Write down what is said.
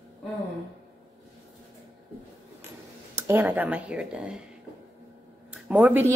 And I got my hair done. More videos.